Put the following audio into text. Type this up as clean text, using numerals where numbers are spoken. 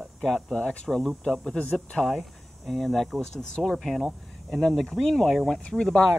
Got the extra looped up with a zip tie, and that goes to the solar panel. And then the green wire went through the box.